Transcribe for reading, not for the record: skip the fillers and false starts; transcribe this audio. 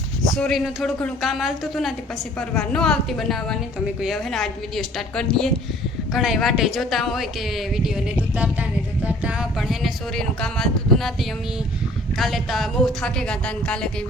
સોરીનું થોડું ઘણું કામ હાલતું હતું ને, તે પછી પરવાર ન આવતી બનાવવાની, તો મેં કોઈ હવે ને આજ વિડીયો સ્ટાર્ટ કરી દઈએ. ઘણા વાટે જોતા હોય કે વિડીયો ને ઉતારતા ને ઉતારતા, પણ એને સોરીનું કામ હાલતું હતું ના, તે અમે કાલે તા બહુ થાકી ગયા હતા અને કાલે કંઈ.